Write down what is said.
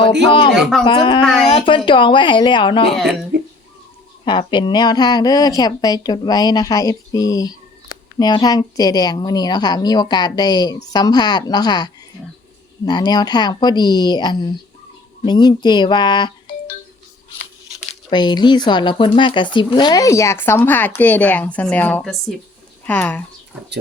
พร้อม ห้องสุดท้าย เพิ่นจองไว้ให้แล้วเนาะ แม่น ค่ะ เป็นแนวทางเด้อ แคปไปจดไว้นะคะ FC แนวทางเจ๊แดงมื้อนี้เนาะค่ะ มีโอกาสได้สัมภาษณ์เนาะค่ะ นะ แนวทางพอดีอันได้ยินเจ๊ว่า ไปรีสอร์ทแล้วเพิ่นมากระซิบเลย อยากสัมภาษณ์เจ๊แดงซั่นแหล้ว กระซิบ ค่ะ